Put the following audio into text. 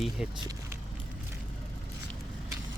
H.